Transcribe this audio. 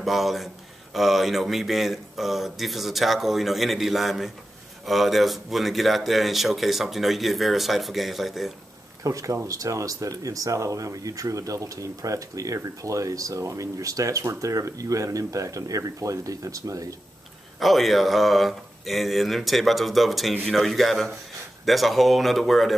Ball and, you know, me being a defensive tackle, you know, any D lineman that was willing to get out there and showcase something, you know, you get very excited for games like that. Coach Collins was telling us that in South Alabama you drew a double team practically every play. So, I mean, your stats weren't there, but you had an impact on every play the defense made. Oh, yeah. And let me tell you about those double teams. You know, you gotta, that's a whole nother world.